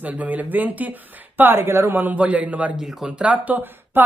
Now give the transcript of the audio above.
Nel 2020. Pare che la Roma non voglia rinnovargli il contratto.